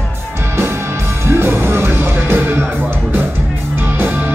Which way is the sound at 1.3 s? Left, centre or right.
Right.